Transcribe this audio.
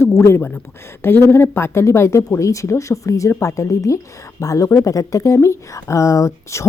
গুড়ের বানাবো। তাই জন্য আমি এখানে পাটালি বাড়িতে পড়েই ছিল, সো ফ্রিজের পাটালি দিয়ে ভালো করে ব্যাটারটাকে আমি 6